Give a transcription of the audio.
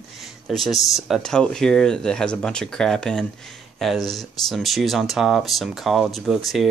There's just a tote here that has a bunch of crap in. It has some shoes on top, some college books here.